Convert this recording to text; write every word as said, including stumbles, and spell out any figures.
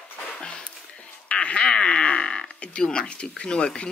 Aha, du machst du Knurr,